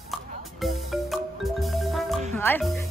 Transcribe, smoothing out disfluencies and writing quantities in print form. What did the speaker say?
아니.